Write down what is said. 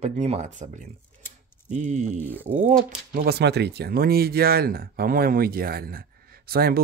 Подниматься, блин. И оп, ну посмотрите, ну не идеально, по-моему, идеально. С вами был